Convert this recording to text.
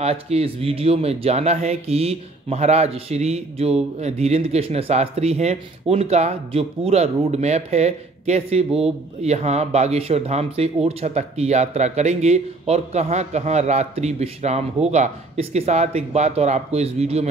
आज के इस वीडियो में जाना है कि महाराज श्री जो धीरेन्द्र कृष्ण शास्त्री हैं उनका जो पूरा रोड मैप है, कैसे वो यहाँ बागेश्वर धाम से ओरछा तक की यात्रा करेंगे और कहाँ कहाँ रात्रि विश्राम होगा। इसके साथ एक बात और आपको इस वीडियो में।